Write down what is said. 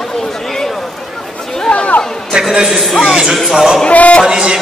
테크노주짓수 이준석, 한희진.